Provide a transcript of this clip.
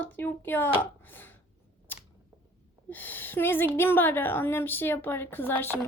Yok ya. Üf, neyse gideyim bari. Annem bir şey yapar, kızar şimdi.